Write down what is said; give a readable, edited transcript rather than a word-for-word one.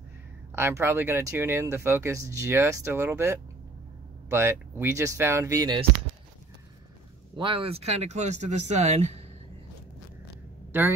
I'm probably going to tune in the focus just a little bit, but we just found Venus while it's kind of close to the sun. During